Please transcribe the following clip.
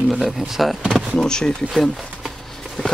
On the left hand side. Not sure if you can. The